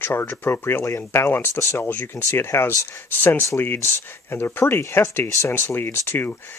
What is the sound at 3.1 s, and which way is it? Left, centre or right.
Speech, left.